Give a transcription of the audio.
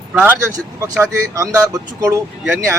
प्रहार जनशक्ती पक्षाचे आमदार बच्चू कडू यांनी.